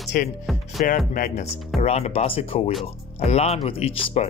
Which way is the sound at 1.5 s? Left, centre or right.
Centre.